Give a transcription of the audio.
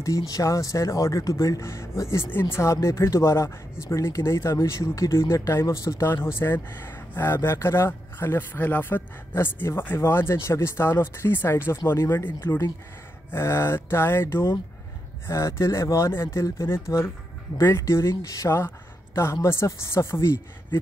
Din Shah Hussain ordered to build. इन साहब ने फिर दोबारा इस बिल्डिंग की नई तामीर शुरू की during the time of Sultan Hussain Baiqara Khilafat. Thus Iwans and Shabistan of three sides of monument including Tai Dome, Til Iwan and Til Plinth were built during Shah Tahmasp Safavi.